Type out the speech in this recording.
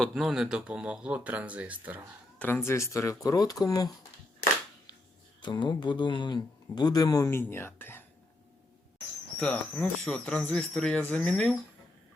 Одно не допомогло транзисторам. Транзистори в короткому, тому будемо міняти. Так, ну все, транзистори я замінив.